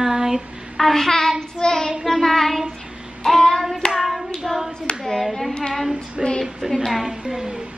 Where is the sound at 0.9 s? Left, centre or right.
Centre.